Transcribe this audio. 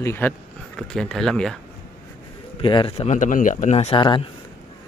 Lihat bagian dalam ya, biar teman-teman nggak penasaran.